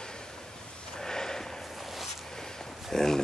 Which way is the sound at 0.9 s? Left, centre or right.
Left.